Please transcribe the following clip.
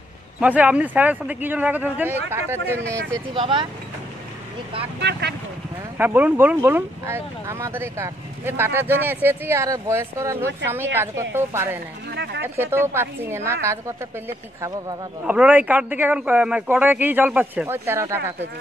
মাসে আপনি স্যারের সাথে কি জন্য দেখা করতে এসেছেন? এই কাঠের জন্য এসেছি বাবা। এই কাঠ। হ্যাঁ, বলুন বলুন বলুন। আর আমাদের এই কাঠের জন্য এসেছি। আর বয়স্করা লোক, স্বামী কাজ করতেও পারে না, খেতেও পাচ্ছি না। না কাজ করতে পারলে কি খাবো বাবা বলো? আপনারা এই কাঠ থেকে এখন মানে ক টাকা কেজি চাল পাচ্ছেন? ওই 13 টাকা কেজি।